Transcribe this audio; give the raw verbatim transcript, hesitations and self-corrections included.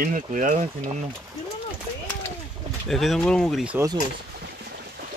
Cuidado, si no, no. Yo no los veo. Es que son como grisosos.